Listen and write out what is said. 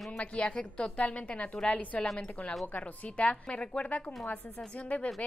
Un maquillaje totalmente natural y solamente con la boca rosita. Me recuerda como a sensación de bebé.